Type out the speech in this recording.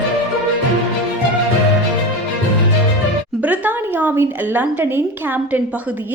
பிரித்தானியாவின் லண்டனின் கேம்டன் பகுதியில்